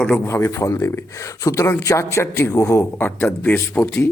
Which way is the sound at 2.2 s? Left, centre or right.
Left.